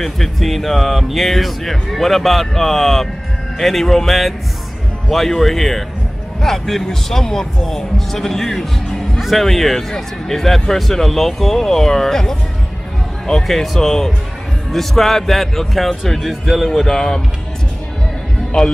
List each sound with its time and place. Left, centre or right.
0.0 s speech: centre
18.6 s speech: centre